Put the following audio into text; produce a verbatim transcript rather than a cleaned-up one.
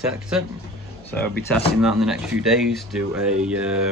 Detector. So I'll be testing that in the next few days, do a uh,